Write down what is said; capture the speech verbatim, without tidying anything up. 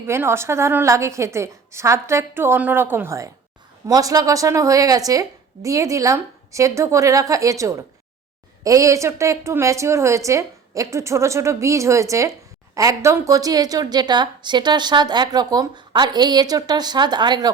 দেখবেন অসাধারণ লাগে খেতে, স্বাদটা একটু অন্যরকম হয়। মশলা কষানো হয়ে গেছে, দিয়ে দিলাম সেদ্ধ করে রাখা এঁচোড়। এই এঁচোড়টা একটু ম্যাচিওর হয়েছে, একটু ছোট ছোট বীজ হয়েছে। একদম কচি এঁচোড় যেটা, সেটার স্বাদ একরকম, আর এই এঁচোড়টার স্বাদ আরেক রকম।